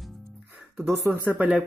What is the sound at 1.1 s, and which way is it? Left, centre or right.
Speech, centre.